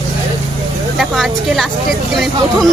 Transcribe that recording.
দেখো আজকে লাস্টের মানে প্রথম।